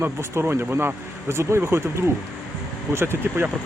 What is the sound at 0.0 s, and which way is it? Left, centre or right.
Speech, right.